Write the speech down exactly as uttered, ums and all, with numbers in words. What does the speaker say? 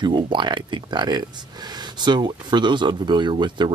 why I think that is. So, for those unfamiliar with the